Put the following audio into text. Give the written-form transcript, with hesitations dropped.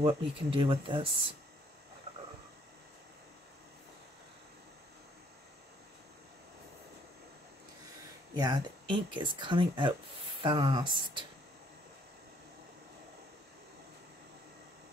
What we can do with this. Yeah, the ink is coming out fast.